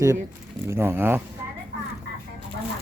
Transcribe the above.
พี่น้องเอา